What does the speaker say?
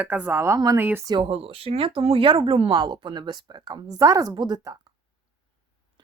Казала, в мене є всі оголошення, тому я роблю мало по небезпекам. Зараз буде так.